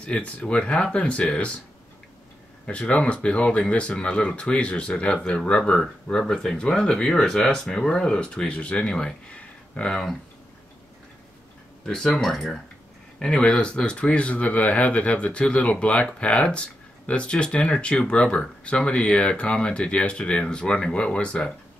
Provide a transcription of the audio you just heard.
It's what happens is, I should almost be holding this in my little tweezers that have the rubber things. One of the viewers asked me, where are those tweezers anyway? They're somewhere here. Anyway, those tweezers that I have that have the two little black pads, that's just inner tube rubber. Somebody commented yesterday and was wondering what was that.